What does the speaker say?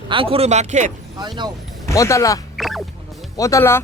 앙코르 마켓. I know. $1. $1.